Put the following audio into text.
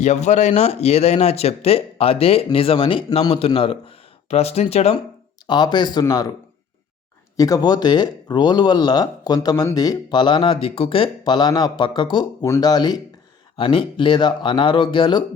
ఎవరైనా ఏదైనా చెప్తే అదే నిజమని నమ్ముతున్నారు. ప్రశ్నించడం ఆపేస్తున్నారు. ఇకపోతే రోలు వల్ల కొంతమంది పలానా దిక్కుకే పలానా పక్కకు ఉండాలి అని, లేదా అనారోగ్యాలు.